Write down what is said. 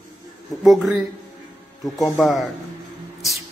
Kpokpogri to come back.